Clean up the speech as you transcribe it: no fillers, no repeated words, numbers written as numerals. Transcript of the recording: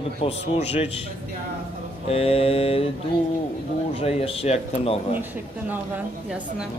Posłużyć dłużej jeszcze jak te nowe. Niż jak te nowe, jasne.